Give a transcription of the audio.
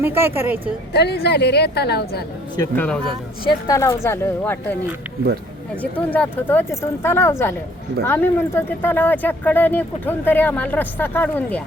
आम्ही काय करायचं? तळी झाली रे, तलाव झालं. शेत तलाव झालं. शेत तलाव झालं वाटणी. जिथून जात होतो तिथून तलाव झालं. आम्ही म्हणतो की तलावाच्या कडेने कुठून तरी आम्हाला रस्ता काढून द्या.